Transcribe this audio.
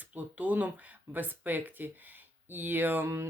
Плутоном в аспекті. І